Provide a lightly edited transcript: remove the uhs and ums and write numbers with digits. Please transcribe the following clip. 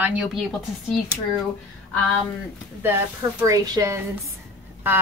You'll be able to see through the perforations.